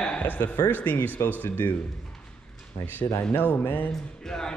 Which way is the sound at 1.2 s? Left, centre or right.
Left.